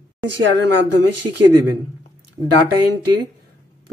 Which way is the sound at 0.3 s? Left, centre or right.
Right.